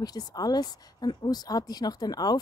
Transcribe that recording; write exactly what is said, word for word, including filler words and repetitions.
Ich das alles, dann hatte ich noch den Auf.